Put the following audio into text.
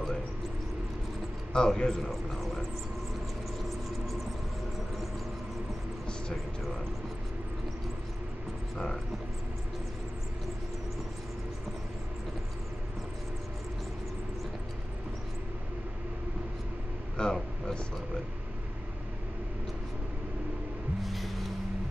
Building. Oh, here's an open hallway. Let's take it to it. Alright. Oh, that's lovely.